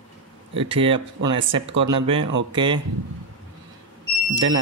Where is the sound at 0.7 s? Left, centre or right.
Centre.